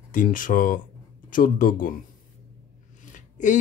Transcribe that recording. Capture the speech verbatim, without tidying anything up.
তিনশো চোদ্দো গুণ। এই।